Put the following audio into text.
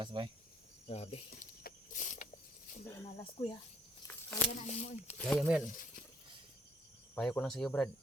Bay. Grabe. Hindi malas kuya. Kaya na nimo eh. Kaya mo yan. Payo ko lang sa iyo, Brad.